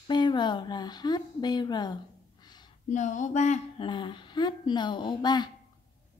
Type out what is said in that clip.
Br là HBr, NO3 là HNO3.